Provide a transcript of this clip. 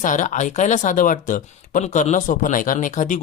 सारं ऐकायला साधं वाटतं, पण करणं सोपं नाही, कारण एखादी.